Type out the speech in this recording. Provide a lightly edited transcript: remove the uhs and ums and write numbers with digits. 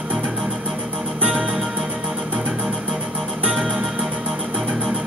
(no speech)